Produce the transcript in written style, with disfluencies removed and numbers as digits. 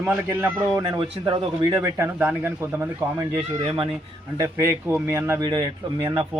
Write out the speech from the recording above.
తిరుమలకి వెళ్ళినప్పుడు నేను వచ్చిన తర్వాత ఒక వీడియో పెట్టాను. దానికి కానీ కొంతమంది కామెంట్ చేసారు ఏమని అంటే ఫేక్, మీ అన్న వీడియో ఎట్లా, మీ అన్న ఫోన్.